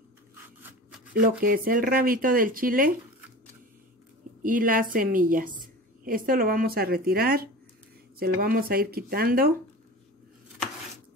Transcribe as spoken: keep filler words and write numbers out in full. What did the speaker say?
Lo que es el rabito del chile y las semillas. Esto lo vamos a retirar, se lo vamos a ir quitando.